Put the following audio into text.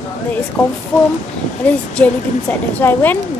There is confirm there is jelly bean inside there. So I went.